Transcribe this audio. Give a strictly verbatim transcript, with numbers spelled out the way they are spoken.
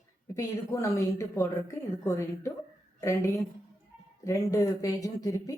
இப்போ இதுக்கும் நம்ம இன்ட்டு போடுறதுக்கு இதுக்கு ஒரு இன்ட்டு, ரெண்டையும் ரெண்டு பேஜும் திருப்பி.